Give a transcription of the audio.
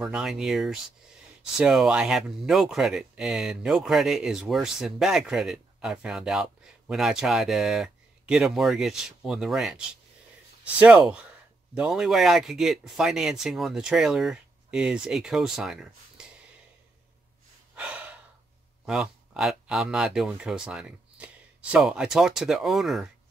9 years. So I have no credit, and no credit is worse than bad credit, I found out when I try to get a mortgage on the ranch. So the only way I could get financing on the trailer is a cosigner. Well, I'm not doing cosigning. So I talked to the owner.